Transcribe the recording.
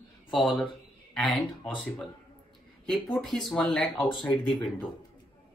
Fowler and Ausable. He put his one leg outside the window.